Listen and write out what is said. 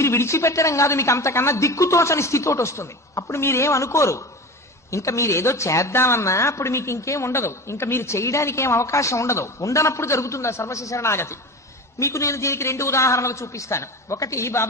విడిచిపెట్టడం కాదు, మీకు అంతకన్నా దిక్కుతోచని స్థితి ఒకటి వస్తుంది. అప్పుడు మీరేం అనుకోరు, ఇంకా మీరు ఏదో చేద్దామన్నా అప్పుడు మీకు ఇంకేం ఉండదు, ఇంకా మీరు చేయడానికి ఏం అవకాశం ఉండదు. ఉండనప్పుడు జరుగుతుంది ఆ సర్వస్వ శరణాగతి. మీకు నేను దీనికి రెండు ఉదాహరణలు చూపిస్తాను. ఒకటి, బాబా.